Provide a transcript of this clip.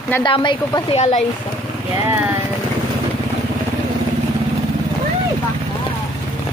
Nadamay ko pa si Eliza. Yes. Ay, baka.